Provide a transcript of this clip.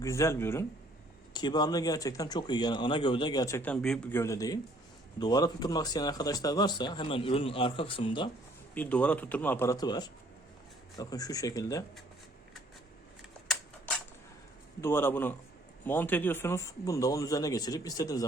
Güzel bir ürün. Kibarlığı gerçekten çok iyi. Yani ana gövde gerçekten büyük bir gövde değil. Duvara tutturmak isteyen arkadaşlar varsa hemen ürünün arka kısmında bir duvara tutturma aparatı var. Bakın şu şekilde. Duvara bunu monte ediyorsunuz. Bunu da onun üzerine geçirip istediğiniz zaman.